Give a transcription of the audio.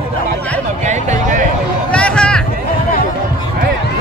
Ghê ha.